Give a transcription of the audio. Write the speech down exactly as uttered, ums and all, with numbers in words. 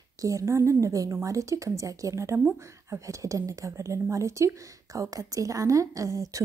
ጌርና ነንበይኑ ማለት እዩ። ከምዚኣ ጌርና ደሞ ኣብ ሕድሕደን ንገብረለን ማለት እዩ። ካብኡ ቀፂለ ኣነ።